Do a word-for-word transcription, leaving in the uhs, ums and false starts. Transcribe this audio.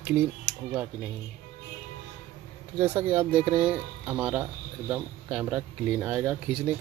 Clean हुआ कि नहीं। तो जैसा कि आप देख रहे हैं हमारा एकदम कैमरा क्लीन आएगा। खींचने।